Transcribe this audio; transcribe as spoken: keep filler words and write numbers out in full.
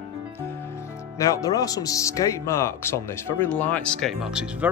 Now, there are some skate marks on this, very light skate marks. It's very